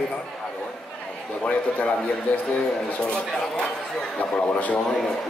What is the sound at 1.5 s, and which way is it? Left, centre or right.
Speech, left.